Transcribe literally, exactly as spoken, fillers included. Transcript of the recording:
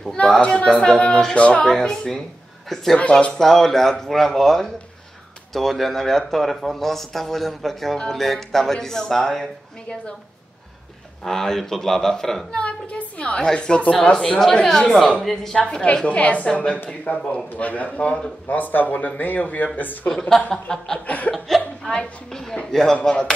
Não, Tipo, passa, tá andando no shopping, shopping assim. Se eu passar olhar por uma loja, tô olhando aleatório, eu falo, nossa, eu tava olhando pra aquela ah, mulher que tava de saia. Miguezão. Ah, eu tô do lado da Fran. Não, é porque assim, ó. Mas se eu tô passando não, gente, aqui, ó. Existe a Fran. Eu tô passando aqui, tá bom, tô aleatório. Nossa, tava olhando, nem eu vi a pessoa. Ai, que migué. E ela fala.